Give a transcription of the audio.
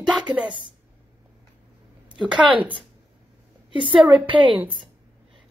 Darkness. You can't. He said, repent.